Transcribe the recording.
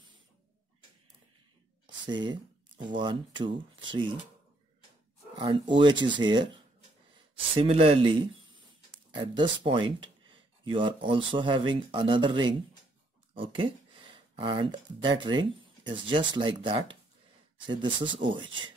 Say 1, 2, 3, and OH is here. Similarly, at this point you are also having another ring, okay, and that ring is just like that. Say this is OH.